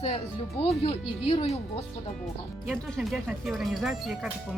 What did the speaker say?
Це з любов'ю і вірою в Господа Бога. Я дуже вдячна цій організації, яка допомогла.